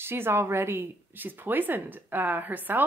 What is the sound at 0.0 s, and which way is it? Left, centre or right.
Speech, right.